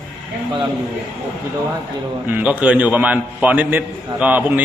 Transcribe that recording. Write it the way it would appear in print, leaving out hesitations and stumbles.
ก็ทำอยู่6 กิโล5 กิโล ก็เกินอยู่ประมาณปอนด์นิดๆก็พรุ่งนี้